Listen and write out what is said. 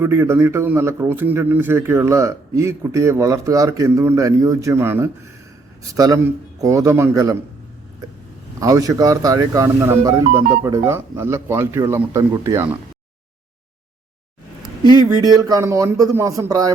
കൂടി ഇടനീട്ടവും നല്ല ക്രോസിംഗ് ടെൻഡൻസിയൊക്കെയുള്ള ഈ കുട്ടിയെ വളർത്തുകാർക്ക് എന്തുകൊണ്ട് അനുയോജ്യമാണ്. സ്ഥലം കോതമംഗലം. ആവശ്യക്കാർ താഴെ കാണുന്ന നമ്പറിൽ ബന്ധപ്പെടുക. നല്ല ക്വാളിറ്റിയുള്ള മുട്ടൻകുട്ടിയാണ്. ഈ വീഡിയോയിൽ കാണുന്ന 9 മാസം പ്രായം.